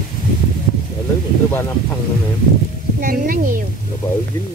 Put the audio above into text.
Lưới mình tới 3-5 phân nữa nè. Nên nó nhiều. Nó bự dính.